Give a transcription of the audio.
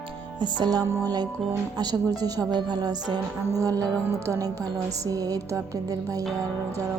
আসসালামু আলাইকুম, আশা করছি সবাই ভালো আছেন। আমিও আল্লাহর রহমতে অনেক ভালো আছি। এই তো আপনাদের ভাইয়ার রোজার।